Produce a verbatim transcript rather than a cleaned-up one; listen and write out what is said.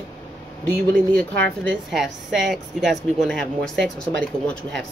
Do you really need a car for this? Have sex. You guys could be wanting to have more sex, or somebody could want to have